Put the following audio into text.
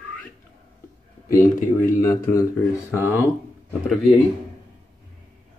Penteio ele na transversal. Dá pra ver aí?